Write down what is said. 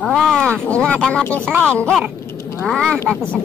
Wah, ini ada mobil Slender. Wah, bagus.